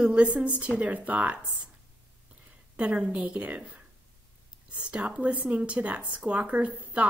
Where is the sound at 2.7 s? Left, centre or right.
Right.